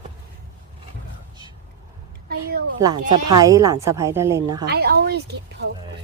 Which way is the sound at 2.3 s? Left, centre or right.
Right.